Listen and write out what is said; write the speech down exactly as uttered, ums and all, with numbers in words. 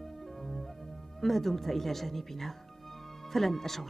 ما دمت إلى جانبنا فلن أشعر.